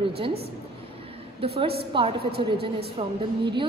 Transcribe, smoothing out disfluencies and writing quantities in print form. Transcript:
Origins. The first part of its origin is from the medial